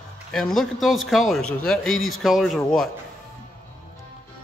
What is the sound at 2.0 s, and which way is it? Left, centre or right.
Speech, left.